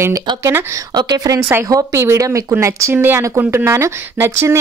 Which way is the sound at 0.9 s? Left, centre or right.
Right.